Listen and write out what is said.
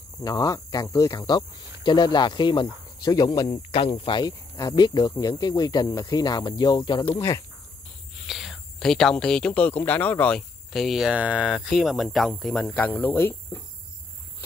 Nó càng tươi càng tốt. Cho nên là khi mình sử dụng mình cần phải biết được những cái quy trình mà khi nào mình vô cho nó đúng ha. Thì trồng thì chúng tôi cũng đã nói rồi, thì khi mà mình trồng thì mình cần lưu ý.